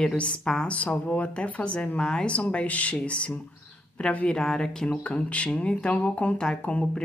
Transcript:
Espaço, ó, vou até fazer mais um baixíssimo pra virar aqui no cantinho. Então, vou contar como